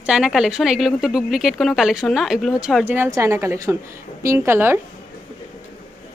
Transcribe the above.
China collection. এগুলো কিন্তু duplicate কোনো কালেকশন না, এগুলো হচ্ছে original China collection. Pink colour.